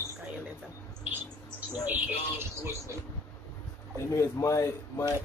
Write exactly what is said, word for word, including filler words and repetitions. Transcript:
Call you later. Anyways, my my.